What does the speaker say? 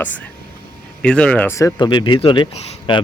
আছে, ভিতরে আছে, তবে ভিতরে।